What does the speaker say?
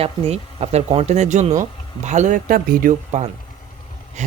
আপনি আপনার কন্টেন্টের জন্য ভালো একটা ভিডিও পান।